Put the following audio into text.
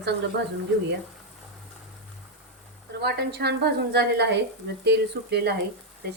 चांगलं भाजून घेऊया. तर वाटण छान भाजून झालेलं आहे, तेल सुटलेलं आहे.